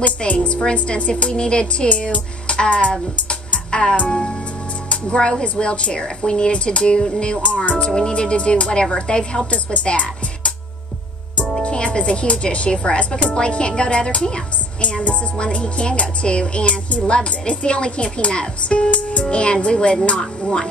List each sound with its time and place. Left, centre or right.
0.0 s a woman's voice: left
5.1 s speech: left
5.4 s speech: left
9.5 s speech: left
11.6 s music: left
12.0 s speech: left
14.8 s a woman's voice: left
15.3 s speech: left
19.3 s speech: left